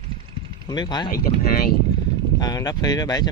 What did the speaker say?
Không biết phải 720. À, đắp phi đó.